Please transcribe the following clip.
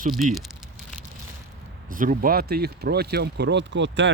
Собі. Зрубати їх протягом короткого терміну.